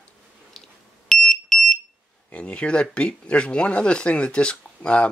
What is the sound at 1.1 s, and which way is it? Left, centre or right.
Alarm, centre.